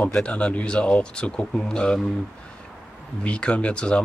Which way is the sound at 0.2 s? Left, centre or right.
Centre.